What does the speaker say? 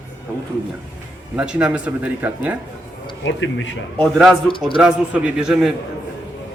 To utrudnia. Nacinamy sobie delikatnie. O tym myślałem. Od razu sobie bierzemy.